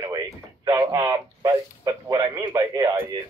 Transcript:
Anyway, so but what I mean by AI is.